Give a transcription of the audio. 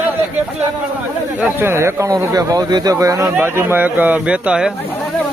191 રૂપિયા ભાવ થયો છે ભાઈ એનો. બાજુમાં એક બેતા છે.